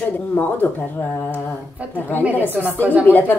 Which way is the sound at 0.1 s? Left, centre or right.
Left.